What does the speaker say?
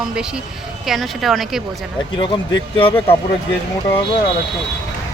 কম বেশি কেন সেটা অনেকেই বোঝে না। একই রকম দেখতে হবে, কাপড়ের গেজ মোটা হবে আর একটু।